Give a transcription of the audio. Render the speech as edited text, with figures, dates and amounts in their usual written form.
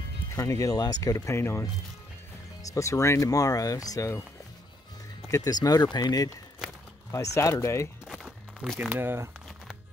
Trying to get a last coat of paint on. It's supposed to rain tomorrow, so get this motor painted by Saturday. We can